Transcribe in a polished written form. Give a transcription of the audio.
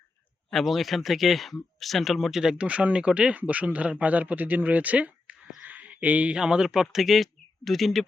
এবং এখান থেকে সেন্ট্রাল মসজিদ একদম সন্নিকটে, বসুন্ধরার বাজার প্রতিদিন রয়েছে। এই আমাদের প্লট থেকে 2-3টি।